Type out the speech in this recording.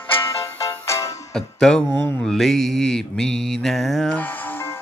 Don't leave me now.